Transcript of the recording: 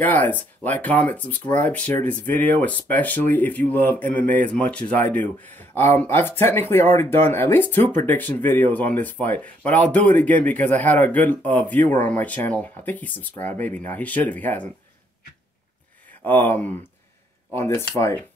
Guys, like, comment, subscribe, share this video, especially if you love MMA as much as I do. I've technically already done at least two prediction videos on this fight, but I'll do it again because I had a good viewer on my channel. I think he subscribed, maybe not. He should if he hasn't. On this fight.